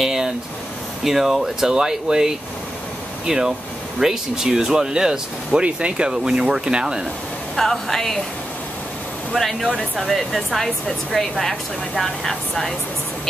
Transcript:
And, you know, it's a lightweight, you know, racing shoe is what it is. What do you think of it when you're working out in it? Oh, what I notice of it, the size fits great, but I actually went down a half size. This is an